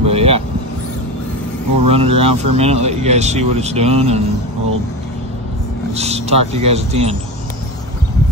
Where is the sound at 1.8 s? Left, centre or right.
Centre.